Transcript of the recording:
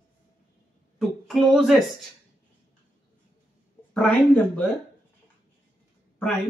To closest prime number, prime.